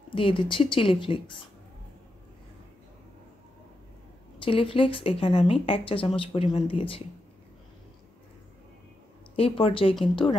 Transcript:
দিয়ে দিচ্ছি chilli flakes. Chilli flakes এখানে আমি 1 চা চামচ পরিমাণ দিয়েছি। এই পর্যায়ে কিন্তু